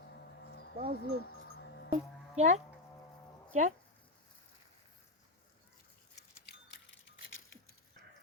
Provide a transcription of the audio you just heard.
Mazlum. Gel. Gel.